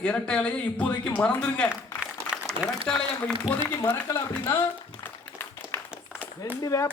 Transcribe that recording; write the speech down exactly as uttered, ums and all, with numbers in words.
இரட்டை இலையை இப்போதைக்கு மறந்துருங்க. இரட்டை இலையை இப்போதைக்கு மறக்கல அப்படின்னா ரெண்டு.